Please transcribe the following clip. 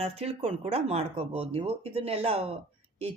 ತಿಳ್ಕೊಂಡು ಕೂಡ ಮಾಡ್ಕೋಬೋದು ನೀವು ಇದನ್ನೆಲ್ಲ. ಈ.